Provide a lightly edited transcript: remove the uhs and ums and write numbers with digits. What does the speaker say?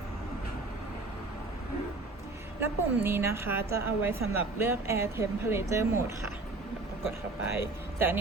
และปุ่มนี้นะคะจะเอาไว้สำหรับเลือก Air Temperature Mode ค่ะ กดเข้าไป แต่อันนี้